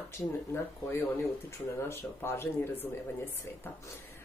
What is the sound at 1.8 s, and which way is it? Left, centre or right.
Speech, left.